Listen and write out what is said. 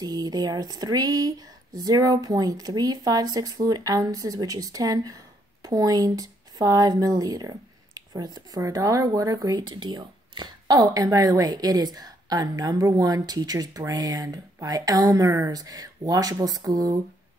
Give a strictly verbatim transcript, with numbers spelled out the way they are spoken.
They are three zero point three five six fluid ounces, which is ten point five milliliter. For, for a dollar, what a great deal. Oh, and by the way, it is a number one teacher's brand by Elmer's. Washable school.